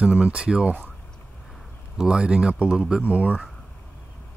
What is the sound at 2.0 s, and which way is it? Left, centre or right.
Speech, centre.